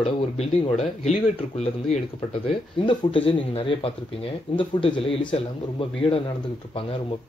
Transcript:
ஒரு பில்டிங்கோட எலிவேட்டருக்குள்ள இருந்து எடுக்கப்பட்டது. இந்த ஃபுட்டேஜை நீங்க நிறைய பார்த்திருப்பீங்க. இந்த ஃபுட்டேஜில் எலிசா லாம் ரொம்ப வியர்டா நடந்துகிட்டு இருப்பாங்க. ரொம்ப